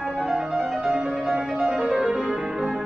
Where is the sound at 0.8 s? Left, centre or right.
Right.